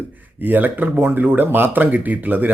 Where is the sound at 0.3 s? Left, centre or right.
Right.